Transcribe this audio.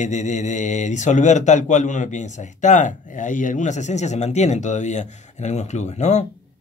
disolver tal cual uno lo piensa. Está, hay algunas esencias se mantienen todavía en algunos clubes, ¿no?